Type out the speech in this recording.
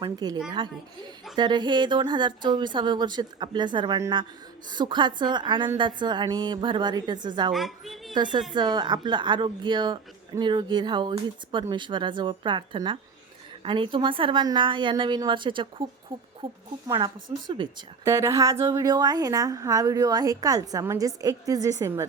पण केलेलं आहे. तर हे 2024वे वर्ष आपल्या सर्वांना सुखाचं, आनंदाचं आणि भरभराटीचं जावं, तसंच आपलं आरोग्य निरोगी राहावं हीच परमेश्वराजवळ प्रार्थना. आणि तुम्हा सर्वांना या नवीन वर्षाच्या खूप खूप खूप खूप मनापासून शुभेच्छा. तर हा जो व्हिडिओ आहे ना, हा व्हिडिओ आहे कालचा, म्हणजेच 31 डिसेंबर.